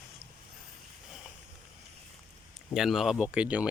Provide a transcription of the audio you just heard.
Yan mga kabukid yung.